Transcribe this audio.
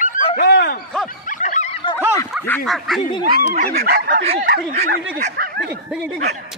Down. Come. Come. Digging, digging, digging, digging, digging, digging, digging, digging, digging.